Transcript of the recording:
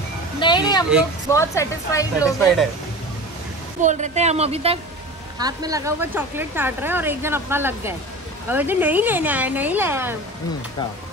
नहीं, हम लोग बहुत सेटिस्फाइड लोग हैं। सेटिस्फाइड है। बोल रहे थे हम अभी तक हाथ में लगा हुआ चॉकलेट चाट रहे हैं और एक जन अपना लग गए। और नहीं लेना है, नहीं लेना है। हाँ।